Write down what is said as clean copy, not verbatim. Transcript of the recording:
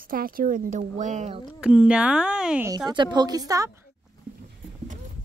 Statue in the world. Nice. It's a Pokestop?